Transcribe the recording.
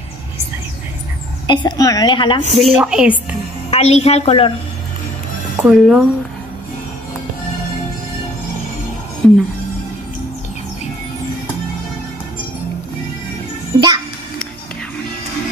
Esta. Bueno, aléjala. Yo le digo esta. Elija el color. Color. No. Ya.